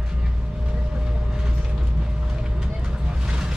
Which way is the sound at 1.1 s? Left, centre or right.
Right.